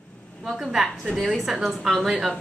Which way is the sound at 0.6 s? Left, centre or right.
Centre.